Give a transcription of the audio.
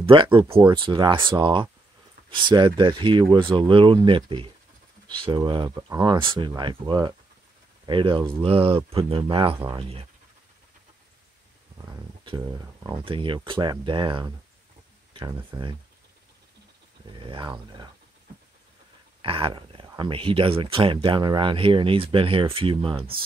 Vet reports that I saw said that he was a little nippy. So, but honestly, like what? Airedales love putting their mouth on you. I don't think he'll clamp down, kind of thing. Yeah, I don't know. I mean, he doesn't clamp down around here, and he's been here a few months.